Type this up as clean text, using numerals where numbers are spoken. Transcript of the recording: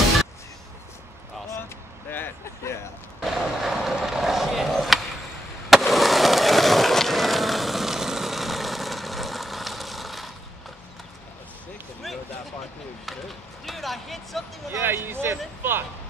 Awesome. That, yeah. Shit. That was sick that you rode that far through your shirt. Dude, I hit something when I was Yeah, you said running. fuck.